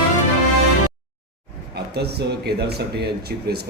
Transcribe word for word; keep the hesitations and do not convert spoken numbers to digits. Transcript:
आताच केदार साठे यांची प्रेस.